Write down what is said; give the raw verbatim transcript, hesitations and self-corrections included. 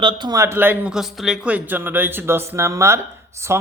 প্রথম আট লাইন মুখস্থ লেখো, এর জন্য রয়েছে দশ নাম্বার।